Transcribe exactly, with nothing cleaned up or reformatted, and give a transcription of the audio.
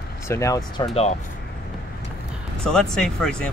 So now it's turned off. So let's say, for example,